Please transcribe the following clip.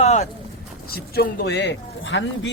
집 정도의 관비.